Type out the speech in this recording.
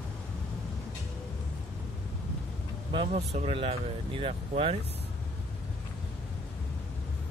Vamos sobre la avenida Juárez.